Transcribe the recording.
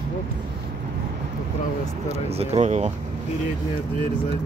Оп. По правой стороне. Закрою его. Передняя дверь, задняя.